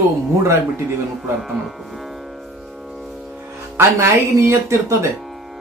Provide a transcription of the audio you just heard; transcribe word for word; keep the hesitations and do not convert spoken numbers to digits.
ಮೂಢರಾಗ್ಬಿಟ್ಟಿದೀವಿ ಅನ್ನೋ ಕೂಡ ಅರ್ಥ ಮಾಡ್ಕೋಬೇಕು. ಆ ನಾಯಿಗೆ ನಿಯತ್ತಿರ್ತದೆ.